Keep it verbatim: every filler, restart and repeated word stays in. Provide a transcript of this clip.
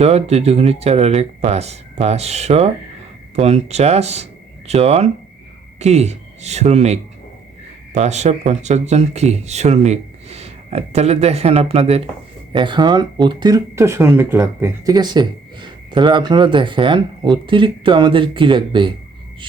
দুই দুগুণি চার আর এক পাঁচ, পাঁচশো পঞ্চাশ জন কি শ্রমিক, পাঁচশো পঞ্চাশ জন কি শ্রমিক। তাহলে দেখেন আপনাদের এখন অতিরিক্ত শ্রমিক লাগবে, ঠিক আছে? তাহলে আপনারা দেখেন অতিরিক্ত আমাদের কি লাগবে?